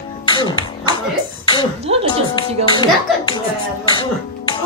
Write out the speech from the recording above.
なんかちょっと違うね。なんか違う。